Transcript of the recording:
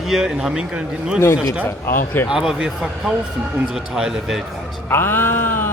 Hier in Hamminkeln, nur in dieser Stadt. Ah, okay. Aber wir verkaufen unsere Teile weltweit. Ah.